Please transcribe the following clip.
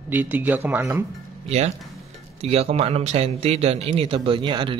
di 3,6 ya, 3,6 cm, dan ini tebalnya ada